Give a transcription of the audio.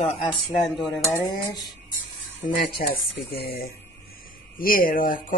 اصلا دور برش نچسبیده. یه راهکار.